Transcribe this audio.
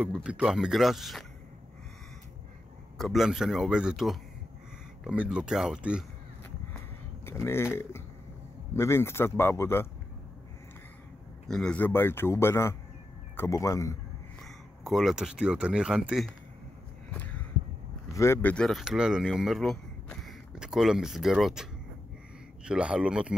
בפיתוח מגרש, קבלן שאני עובד איתו תמיד לוקח אותי, כי אני מבין קצת בעבודה. הנה זה בית שהוא בנה, כמובן כל התשתיות אני הכנתי, ובדרך כלל אני אומר לו את כל המסגרות של החלונות.